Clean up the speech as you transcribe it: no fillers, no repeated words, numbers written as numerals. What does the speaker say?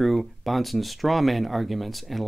Through Bahnsen's strawman arguments and